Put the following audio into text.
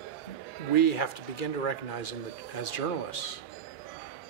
We have to begin to recognize as journalists.